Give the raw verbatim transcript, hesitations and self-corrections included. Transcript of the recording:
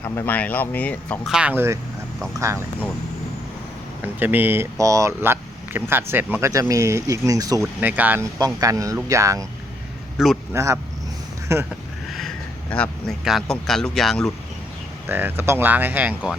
ทำใหม่ๆรอบนี้สองข้างเลยนะครับสองข้างเลยนู่น มันจะมีพอรัดเข็มขัดเสร็จมันก็จะมีอีกหนึ่งสูตรในการป้องกันลูกยาง หลุดนะครับ นะครับ ในการป้องกันลูกยางหลุด แต่ก็ต้องล้างให้แห้งก่อน